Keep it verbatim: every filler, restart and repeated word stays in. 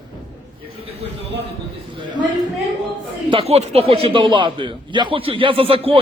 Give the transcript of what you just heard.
Якщо ти хочеш до влади, то ти себе. Маріхненко Сергій. Так от хто хоче до влади. Я хочу, я за закон.